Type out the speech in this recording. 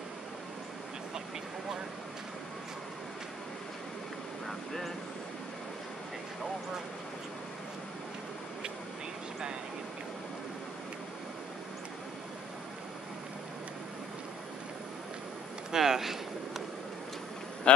Just like before. Grab this, take it over. Same shebang as before.